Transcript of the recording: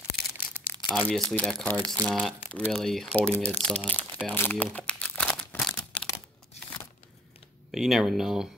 Obviously, that card's not really holding its value. But you never know.